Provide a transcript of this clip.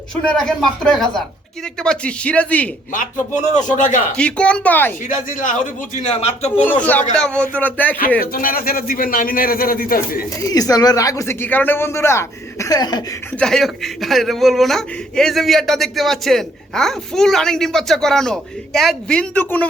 শুনে রাখেন, মাত্র 1000। কি দেখতে পাচ্ছি? সিরাজি। মাত্র 1500 টাকা। কি কোন ভাই? সিরাজি লাহোরি বুঝি না, মাত্র 1500 টাকা। বুঝলাম না বন্ধুরা, দেখেন। আপনি তো নাইরা ছেড়ে দিবেন না, আমি নাইরা ছেড়ে দিতেছি। ইসলাম ভাই রাগ করছে কি কারণে বন্ধুরা? যাই হোক, এটা বলবো না। এই যে বিয়ারটা দেখতে পাচ্ছেন, হ্যাঁ, ফুল রানিং ডিম বাচ্চা করানো, এক বিন্দু কোনো।